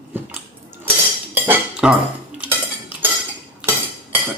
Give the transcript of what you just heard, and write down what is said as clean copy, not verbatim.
Так.